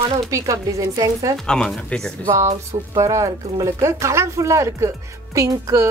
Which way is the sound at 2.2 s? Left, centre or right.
Right.